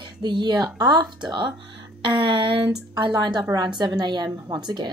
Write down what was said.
The year after, and I lined up around 7 a.m. once again.